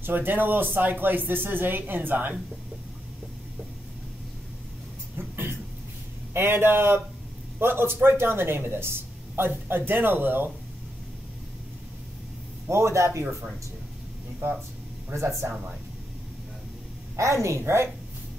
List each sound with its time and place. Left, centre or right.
0.0 s speech: right
5.1 s a sound: right
6.3 s speech: right
12.6 s speech: right
15.1 s speech: right
17.2 s speech: right